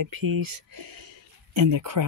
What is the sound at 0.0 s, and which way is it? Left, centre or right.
Speech, right.